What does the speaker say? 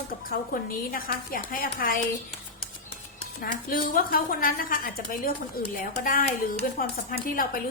กับเขาคนนี้นะคะ อยากให้อภัย นะหรือว่าเขาคนนั้นนะคะ อาจจะไปเลือกคนอื่นแล้วก็ได้ หรือเป็นความสัมพันธ์ที่เราไปรู้